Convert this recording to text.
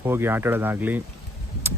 ಹೋಗಿ ಆಟಾಡೋದಾಗಲಿ.